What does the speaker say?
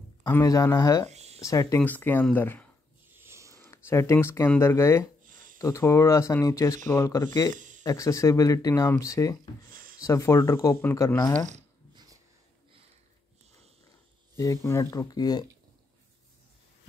हमें जाना है सेटिंग्स के अंदर। सेटिंग्स के अंदर गए तो थोड़ा सा नीचे स्क्रॉल करके एक्सेसिबिलिटी नाम से सब फोल्डर को ओपन करना है। एक मिनट रुकिए।